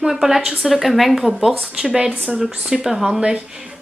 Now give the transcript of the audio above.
Mooi paletje, er zit ook een wenkbrauwborsteltje bij, dus dat is ook super handig.